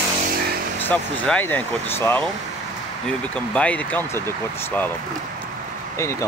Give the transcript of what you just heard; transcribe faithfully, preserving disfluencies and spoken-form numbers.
Stapvoets rijden en korte slalom. Nu heb ik aan beide kanten de korte slalom. De ene kant.